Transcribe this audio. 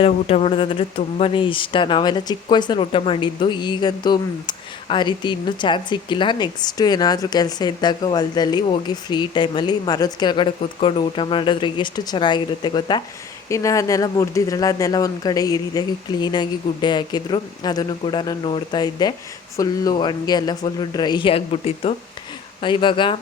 ಊಟ ಮಾಡೋದಂದರೆ ತುಂಬಾ ಇಷ್ಟ. ನಾವೆಲ್ಲ ಚಿಕ್ಕ ವಯಸ್ಸಲ್ಲಿ ಊಟ ಮಾಡಿದ್ದು, ಈಗಂತೂ ಆ ರೀತಿ ಇನ್ನೂ ಚಾನ್ಸ್ ಸಿಕ್ಕಿಲ್ಲ. ನೆಕ್ಸ್ಟು ಏನಾದರೂ ಕೆಲಸ ಇದ್ದಾಗ ಹೊಲದಲ್ಲಿ ಹೋಗಿ ಫ್ರೀ ಟೈಮಲ್ಲಿ ಮರದ ಕೆಳಗಡೆ ಕೂತ್ಕೊಂಡು ಊಟ ಮಾಡಿದ್ರೆ ಎಷ್ಟು ಚೆನ್ನಾಗಿರುತ್ತೆ ಗೊತ್ತಾ. ಇನ್ನು ಅದನ್ನೆಲ್ಲ ಮುರಿದಿದ್ರಲ್ಲ, ಅದನ್ನೆಲ್ಲ ಒಂದು ಕಡೆ ಈ ರೀತಿಯಾಗಿ ಕ್ಲೀನಾಗಿ ಗುಡ್ಡೆ ಹಾಕಿದ್ರು. ಅದನ್ನು ಕೂಡ ನಾನು ನೋಡ್ತಾ ಇದ್ದೆ. ಫುಲ್ಲು ಒಣಗೆ ಎಲ್ಲ ಫುಲ್ಲು ಡ್ರೈ ಆಗಿಬಿಟ್ಟಿತ್ತು. ಇವಾಗ.